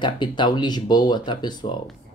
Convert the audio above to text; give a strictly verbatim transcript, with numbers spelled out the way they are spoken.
Capital Lisboa, tá, pessoal?